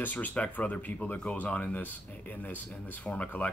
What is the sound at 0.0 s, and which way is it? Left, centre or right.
Speech, left.